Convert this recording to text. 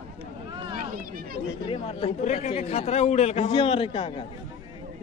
ऊपरे करके खतरा उड़ेल का। मारे का।